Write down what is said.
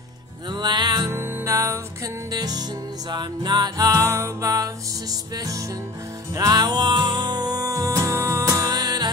In the land of conditions, I'm not above suspicion, and I won't.